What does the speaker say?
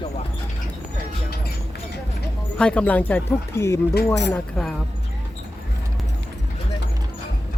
ให้กำลังใจทุกทีมด้วยนะครับ